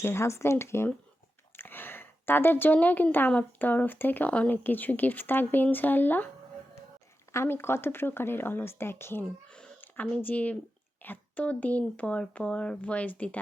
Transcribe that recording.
হাজব্যান্ডকে, তাদের জন্যেও কিন্তু আমার তরফ থেকে অনেক কিছু গিফট থাকবে ইনশাআল্লাহ। আমি কত প্রকারের অলস দেখেন, আমি যে এত দিন পর পর ভয়েস দিতে।